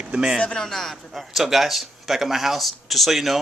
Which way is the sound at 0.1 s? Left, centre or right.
Centre.